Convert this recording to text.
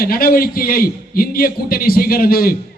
நடவடிக்கையை இந்திய கூட்டணி செய்கிறது.